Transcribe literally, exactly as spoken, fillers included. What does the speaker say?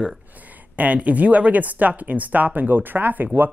And if you ever get stuck in stop and go traffic, what